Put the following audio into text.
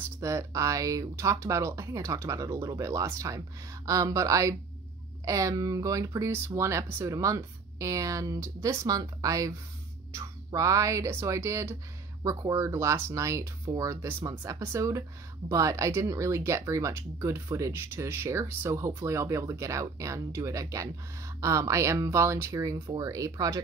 That I talked about, I think I talked about it a little bit last time, but I am going to produce one episode a month, and this month I've tried, so I did record last night for this month's episode, but I didn't really get very much good footage to share, so hopefully I'll be able to get out and do it again. I am volunteering for a project.